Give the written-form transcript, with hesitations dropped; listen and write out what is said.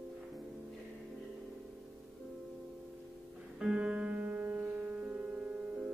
(no speech)